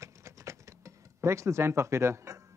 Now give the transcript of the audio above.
Wechseln Sie einfach wieder.